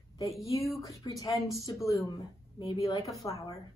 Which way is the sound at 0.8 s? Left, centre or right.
Centre.